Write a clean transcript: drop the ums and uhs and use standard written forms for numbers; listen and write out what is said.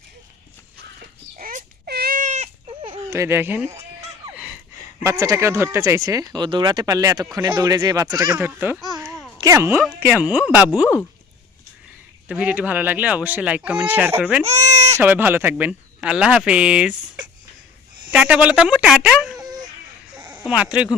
তো এই দেখেন বাচ্চাটাকেও ধরতে চাইছে, ও দৌড়াতে পারলে এতক্ষণে দৌড়ে যেয়ে বাচ্চাটাকে ধরতো। কে আম্মু, কে আম্মু, বাবু। তো ভিডিওটি ভালো লাগলে অবশ্যই like, comment, share করবেন। সবাই ভালো থাকবেন। আল্লাহ হাফেজ। টাটা বলো তো আম্মু, টাটা। ও মাত্রই ঘুম।